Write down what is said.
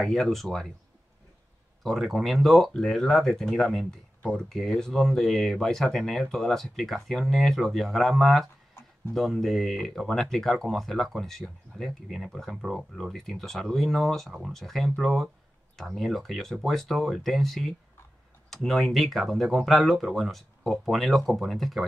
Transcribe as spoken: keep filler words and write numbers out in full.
Guía de usuario. Os recomiendo leerla detenidamente porque es donde vais a tener todas las explicaciones, los diagramas, donde os van a explicar cómo hacer las conexiones, ¿vale? Aquí viene, por ejemplo, los distintos Arduinos, algunos ejemplos, también los que yo os he puesto, el Teensy. No indica dónde comprarlo, pero bueno, os ponen los componentes que vais.